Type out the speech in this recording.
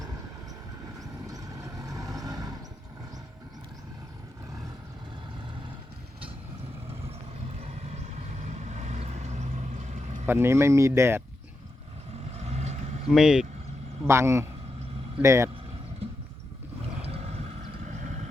วันนี้ไม่มีแดด เมฆ บัง แดด